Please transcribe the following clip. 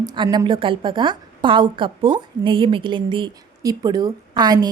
అన్నంలో కలపగా పావు కప్పు నెయ్యి మిగిలింది. ఇప్పుడు ఆ